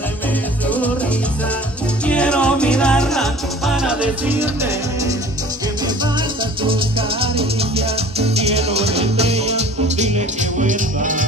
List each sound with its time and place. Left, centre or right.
0.7 s music: centre
2.0 s music: centre
6.6 s music: centre